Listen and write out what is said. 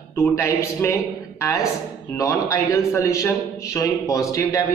Two types में, as non ideal solution showing positive.